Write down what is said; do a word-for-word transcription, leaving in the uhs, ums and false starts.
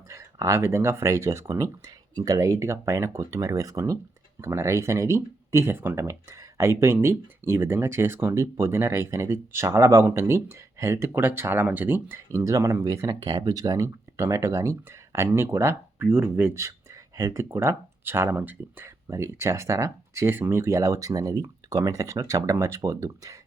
ఆ విధంగా ఫ్రై చేసుకుని ఇంకా లైట్గా పైన కొత్తిమీర వేసుకుని ఇంకా మన రైస్ అనేది తీసేసుకుంటామే. అయిపోయింది. ఈ విధంగా చేసుకోండి. పుదీనా రైస్ అనేది చాలా బాగుంటుంది, హెల్త్కి కూడా చాలా మంచిది. ఇందులో మనం వేసిన క్యాబేజ్ కానీ టొమాటో కానీ అన్నీ కూడా ప్యూర్ వెజ్, హెల్త్కి కూడా చాలా మంచిది. మరి చేస్తారా? చేసి మీకు ఎలా వచ్చిందనేది కామెంట్ సెక్షన్లో చెప్పడం మర్చిపోవద్దు.